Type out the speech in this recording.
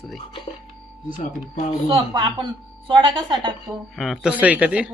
जसं आपण पाव बनवतो. आपण सोडा कसा टाकतो? हां, तसं आहे का ते?